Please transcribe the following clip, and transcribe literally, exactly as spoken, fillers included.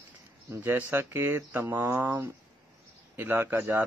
जैसा कि तमाम इलाका जात।